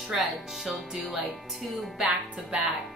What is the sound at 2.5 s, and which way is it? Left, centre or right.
Speech, right.